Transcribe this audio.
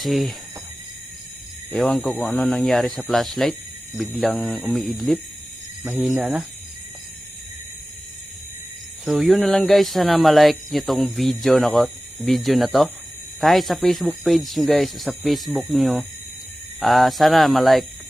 Kasi ewan ko kung ano nangyari sa flashlight. Biglang umiidlip. Mahina na. So yun na lang guys, sana ma-like nyo tong video na to. Kahit sa Facebook page nyo guys, sa Facebook nyo, sana ma-like.